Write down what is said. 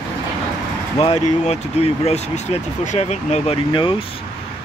Why do you want to do your groceries 24/7? Nobody knows.